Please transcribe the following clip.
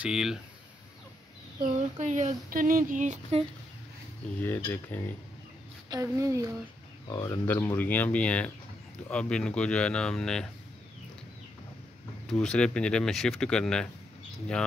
Seal. और कोई egg तो नहीं दी इसने? ये देखें जी, एग नहीं दिया। और अंदर मुर्गियां भी हैं। तो अब इनको जो है ना हमने दूसरे पिंजरे में शिफ्ट करना है। यहाँ।